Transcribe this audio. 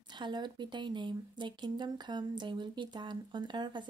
hallowed be thy name. Thy kingdom come, thy will be done, on earth as